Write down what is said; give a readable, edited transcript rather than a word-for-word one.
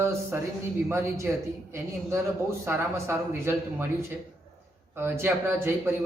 શરીરની બીમારી જે હતી એની અંદર બહુ સારામાં સારું રિઝલ્ટ મળ્યું છે. જે આપણા જય પરિવાર.